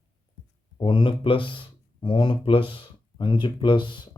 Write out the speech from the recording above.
1 plus 3 plus 5 plus.